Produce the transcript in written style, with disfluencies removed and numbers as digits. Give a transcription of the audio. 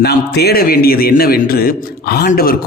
நாம் தேட வேண்டியது என்னவென்று ஆண்டவர்.